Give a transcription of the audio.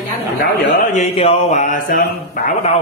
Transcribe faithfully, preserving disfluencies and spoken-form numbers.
Trận đấu giữa Nhi Kyo và Sơn Bảo bắt đầu.